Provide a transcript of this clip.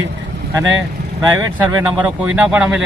અને પ્રાઇવેટ સર્વે નંબરો કોઈના પણ અમે.